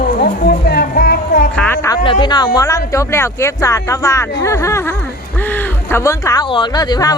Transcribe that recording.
สมบูรณ์แบบความปลอด ขากลับเลยพี่น้องหมอลำจบแล้วเก็บสาดกลับบ้าน ถ้าเบิ่งขาออกเด้อสิพา